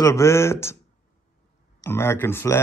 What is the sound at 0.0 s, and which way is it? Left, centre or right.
Speech, centre.